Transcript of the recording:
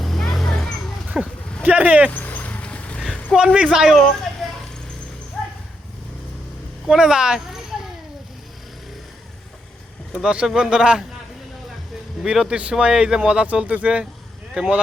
কে রে, কোন দিক যায় ও, কোনে যায়? তো দর্শক বন্ধুরা, বিরতির সময় এই যে মজা চলতেছে, তো মজা।